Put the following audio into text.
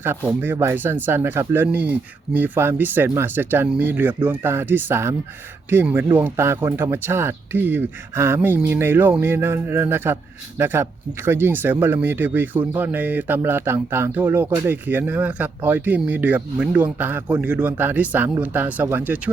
ครับผมอธิบายสั้นๆนะครับ แล้วนี่มีความพิเศษมหัศจรรย์มีเหลือบดวงตาที่ 3 ที่เหมือนดวงตาคนธรรมชาติที่หาไม่มีในโลกนี้นะครับ ก็ยิ่งเสริมบารมีทวีคูณเพราะในตำราต่างๆ ทั่วโลกก็ได้เขียนนะครับพลอยที่มีเดือบเหมือนดวงตาคนคือดวงตาที่ 3 ดวงตาสวรรค์จะช่วย